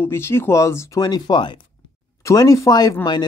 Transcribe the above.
Which equals 25. 25 minus